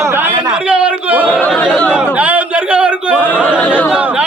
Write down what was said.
న్యాయం జరిగే వరకు, న్యాయం జరిగే వరకు.